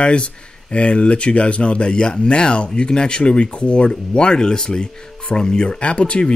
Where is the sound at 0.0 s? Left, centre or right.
Left.